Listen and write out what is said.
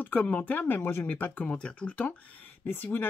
De commentaires, même moi je ne mets pas de commentaires tout le temps, mais si vous n'avez